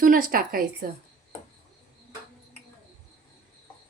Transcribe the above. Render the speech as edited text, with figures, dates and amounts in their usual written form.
टाकायचं.